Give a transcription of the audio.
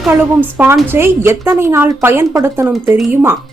கழுவும் ஸ்பாஞ்சை எத்தனை நாள் பயன்படுத்தணும் தெரியுமா?